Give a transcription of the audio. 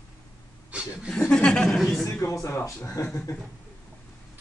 Ok. Qui sait comment ça marche?